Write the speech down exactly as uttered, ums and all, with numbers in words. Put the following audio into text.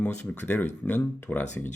모습을 그대로 있는 도라색이죠.